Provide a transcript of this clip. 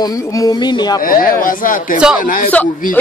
Muumini hapo. So.